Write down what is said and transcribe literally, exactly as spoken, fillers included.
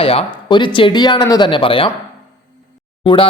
ഒരു ചെടിയാണെന്ന് തന്നെ പറയാം. കൂടാതെ.